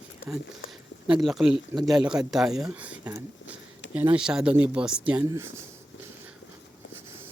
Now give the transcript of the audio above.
Yan. Naglalakad tayo. Yan. Yan ang shadow ni boss dyan.